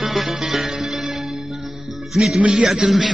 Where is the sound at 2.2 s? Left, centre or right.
Right.